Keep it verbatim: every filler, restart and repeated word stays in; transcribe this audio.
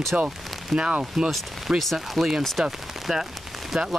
Until now, most recently and stuff, that that.